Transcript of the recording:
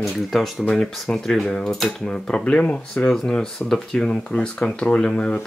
Для того, чтобы они посмотрели вот эту мою проблему, связанную с адаптивным круиз-контролем и вот.